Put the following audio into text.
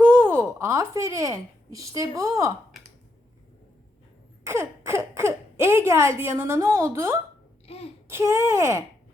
Q. Aferin. İşte bu. K, K, K. E geldi yanına, ne oldu? E. K.